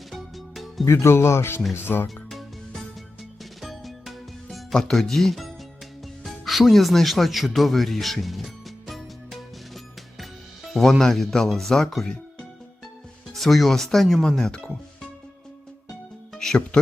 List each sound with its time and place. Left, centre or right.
0.1 s music: centre
0.9 s speech: left
2.0 s music: centre
6.2 s speech: centre
8.9 s music: centre
10.8 s speech: centre
16.3 s music: centre